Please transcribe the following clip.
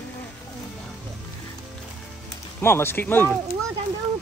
Come on, let's keep moving. Look, I'm doing.